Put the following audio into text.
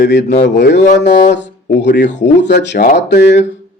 Відновила нас у гріху зачатих.